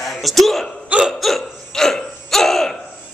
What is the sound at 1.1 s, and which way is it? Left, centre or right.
Hiccup, centre.